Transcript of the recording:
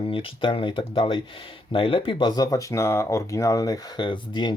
Nieczytelne i tak dalej. Najlepiej bazować na oryginalnych zdjęciach.